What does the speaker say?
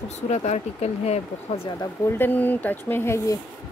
खूबसूरत आर्टिकल है, बहुत ज़्यादा गोल्डन टच में है ये।